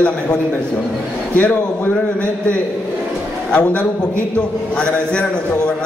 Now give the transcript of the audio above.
La mejor inversión. Quiero muy brevemente abundar un poquito, agradecer a nuestro gobernador.